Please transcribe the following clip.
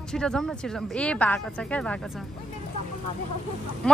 छिटो जाउँ न, छिटो जाउँ। ए भएको छ क्या, भएको छ।